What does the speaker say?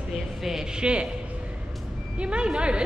Their fair share. You may notice